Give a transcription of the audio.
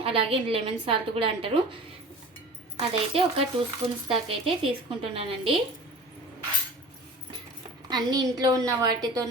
అలాగే lemon salt కూడా అంటారు. అదైతే ఒక 2 స్పూన్స్ దాకా అయితే తీసుకుంటున్నానండి. అన్ని ఇంట్లో ఉన్న వాటితో.